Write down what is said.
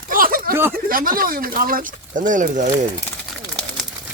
എന്തെങ്കിലും എടുത്തോ, അത് കാര്യം.